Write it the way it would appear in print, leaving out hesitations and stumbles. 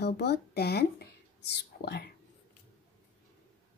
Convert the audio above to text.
হ'ব 10 স্কোৱাৰ।